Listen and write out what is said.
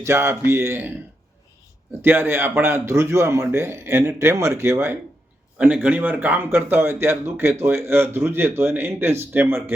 ચા પીએ ત્યારે આપણા ધ્રુજવા માંડે, એને ટ્રેમર કહેવાય. અને ઘણીવાર કામ કરતા હોય ત્યારે દુખે તો ધ્રુજે તો એને ઇન્ટેન્સ ટ્રેમર.